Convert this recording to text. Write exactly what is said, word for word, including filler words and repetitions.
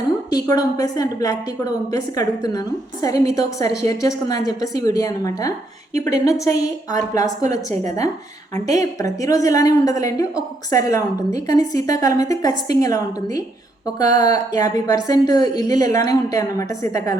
Tea కూడా వంపేసి, అంటే black tea కూడా వంపేసి కడుగుతున్నాను. సరే మీతో ఒకసారి షేర్ చేసుకుందాం అని చెప్పేసి వీడియో అనమాట. ఇప్పుడు ఎన్ని వచ్చాయి? ఆరు ప్లాస్కోలు వచ్చాయి కదా. అంటే ప్రతిరోజు ఇలానే ఉండదులేండి, ఒక్కొక్కసారి ఇలా ఉంటుంది. కానీ శీతాకాలం అయితే ఖచ్చితంగా ఇలా ఉంటుంది. ఒక యాభై పర్సెంట్ ఇల్లులు ఇలానే ఉంటాయి అన్నమాట శీతాకాలం.